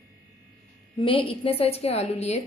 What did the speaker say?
मैं इतने साइज के आलू लिए।